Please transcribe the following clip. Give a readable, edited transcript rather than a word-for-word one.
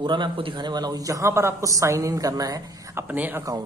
पूरा मैं आपको दिखाने वाला हूँ। यहाँ पर आपको साइन इन करना है अपने अकाउंट।